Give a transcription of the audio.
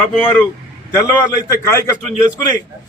పాపం వారు తెల్లవారులు అయితే కాయ కష్టం చేసుకుని.